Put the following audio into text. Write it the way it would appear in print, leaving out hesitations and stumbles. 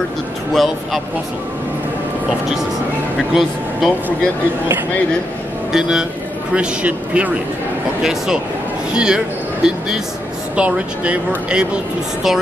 The 12 apostles of Jesus. Because don't forget, it was made in a Christian period. Okay, so here in this storage, they were able to store.